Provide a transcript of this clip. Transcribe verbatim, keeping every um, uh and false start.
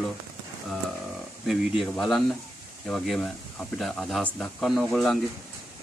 මේ වීඩියෝ එක බලන්න. ඒ වගේම අපිට අදහස් දක්වන්න ඕගොල්ලන්ගේ.